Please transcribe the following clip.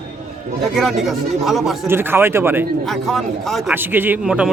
এটা গ্যারান্টি আছে, এই ভালো পার্সেন্ট। যদি খাওয়াইতে পারে। হ্যাঁ, খাওয়াই তো। 80 কেজি মোটামুটি।